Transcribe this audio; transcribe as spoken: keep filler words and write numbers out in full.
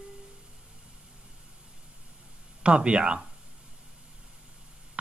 ṭṭabiɛa.